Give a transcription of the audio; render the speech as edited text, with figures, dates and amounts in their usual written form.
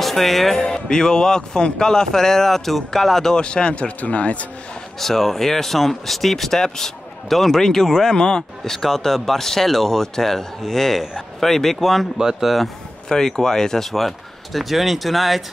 Here we will walk from Cala Ferrera to Cala d'Or Center tonight. So here are some steep steps. Don't bring your grandma. It's called the Barcelo Hotel. Yeah, very big one, but very quiet as well. The journey tonight.